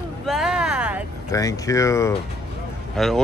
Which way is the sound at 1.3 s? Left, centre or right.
Centre.